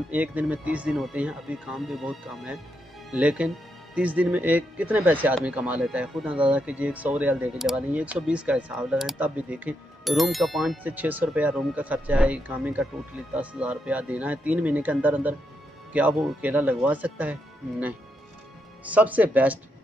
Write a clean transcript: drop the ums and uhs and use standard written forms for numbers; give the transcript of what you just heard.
एक दिन में 30 दिन होते हैं, अभी काम भी बहुत कम है, लेकिन 30 दिन में एक कितने पैसे आदमी कमा लेता है? खुद अंदाज़ा कीजिए, 100 रियाल दे के लगा लें, 120 का हिसाब लगाएं, तब भी देखें रूम का 500 से 600 रुपया रूम का खर्चा है, इकामे का टोटली 10,000 रुपया देना है 3 महीने के अंदर अंदर। क्या वो अकेला लगवा सकता है? नहीं। सबसे बेस्ट।